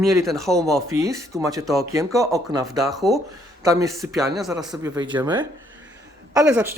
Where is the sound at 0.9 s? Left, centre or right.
Centre.